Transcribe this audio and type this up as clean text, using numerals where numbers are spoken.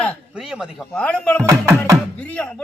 பிரியம் அதிகம். பாடும் பழமும் பிரியம்.